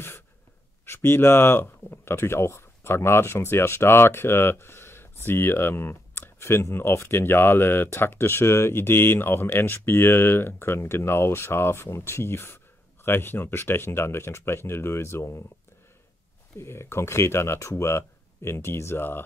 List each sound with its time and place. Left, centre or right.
0.8 s speech: left
16.5 s speech: left